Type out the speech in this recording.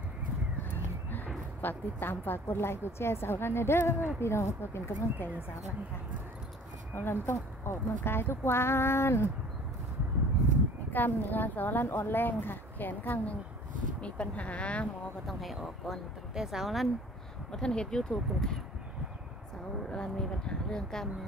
ฝากติดตาม ฝากกดไลค์ กดแชร์สาวรันเด้อพี่น้อง เพื่อเป็นกำลังใจให้สาวรันค่ะ สาวรันต้องออกกำลังกายทุกวัน กล้ามเนื้อสาวรันอ่อนแรงค่ะ แขนข้างหนึ่งมีปัญหา หมอก็ต้องให้ออกก่อน ตั้งแต่สาวรันบ่ทันเฮ็ดยูทูบพุ้นค่ะ สาวรันมีปัญหาเรื่องกล้ามเนื้อ